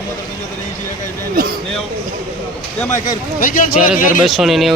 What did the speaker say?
72, 75, 80, 81, 2, 90. એમાંય કર. 4290.